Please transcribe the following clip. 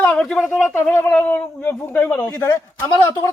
করছি বেটা, তোরা তারপরে বেটা ফুকনামি মারো। কি তারে? আমার অত বড়।